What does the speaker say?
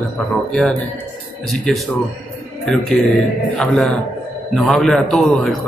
Parroquiales, así que eso creo que nos habla a todos.